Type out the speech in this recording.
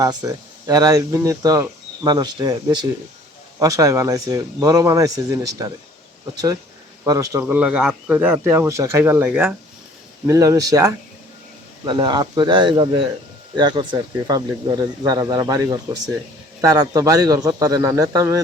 আছে, এরাই বিনীত মানুষকে বেশি অসহায় বানাইছে, বড় বানাইছে জিনিসটারে, বুঝছো? পরস্পর লাগে আত কইরা টিয়া পয়সা খাইবার লাগা মিলামিশা মানে আত কইরা এইভাবে ইয়া করছে আর কি। পাবলিক ঘরে যারা যারা বাড়ি ঘর করছে তারা তো বাড়ি ঘর করতে পারে না, নেতা।